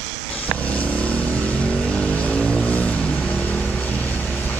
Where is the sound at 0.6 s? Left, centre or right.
Left.